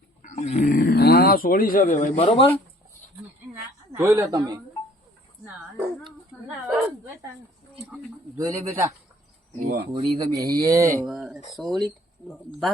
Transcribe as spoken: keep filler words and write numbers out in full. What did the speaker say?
હા, સોળી છે ભાઈ, બરોબર જોઈ લે તમે. જોઈ લે બેટા. ઉવ્વ. થોડી તો બેહીએ. સોળી.